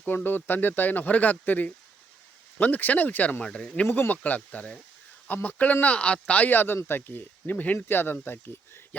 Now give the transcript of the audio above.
ಕೊಂಡು ತಂದೆ ತಾಯಿನ ಹೊರಗೆ ಹಾಕ್ತೀರಿ. ಒಂದು ಕ್ಷಣ ವಿಚಾರ ಮಾಡಿರಿ, ನಿಮಗೂ ಮಕ್ಕಳಾಗ್ತಾರೆ. ಆ ಮಕ್ಕಳನ್ನು ಆ ತಾಯಿ ಆದಂತಾಕಿ, ನಿಮ್ಮ ಹೆಂಡತಿ ಆದಂತಾಕಿ.